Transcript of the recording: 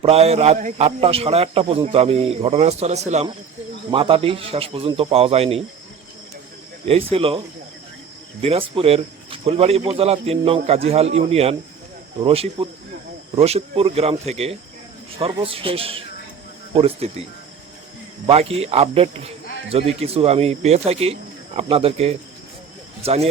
প্রায় রাত 8টা 8:30 পর্যন্ত আমি ঘটনাস্থলে ছিলাম। মাথাটি শেষ পর্যন্ত পাওয়া যায়নি। এই ছিল দিনাজপুরের ফুলবাড়ী উপজেলা 3 নং কাজিহাল ইউনিয়ন রশিদপুর গ্রাম থেকে সর্বশেষ পরিস্থিতি। বাকি আপডেট যদি কিছু আমি পেয়ে থাকি আপনাদেরকে জানিয়ে।